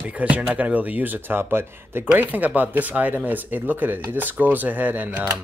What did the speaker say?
because you're not going to be able to use the top. But the great thing about this item is, look at it, it just goes ahead and